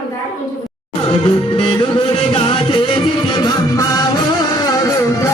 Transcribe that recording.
గుండెలు గుడిగా చేసి.